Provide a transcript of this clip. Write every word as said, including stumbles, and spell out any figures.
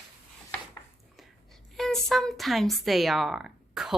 And sometimes they are.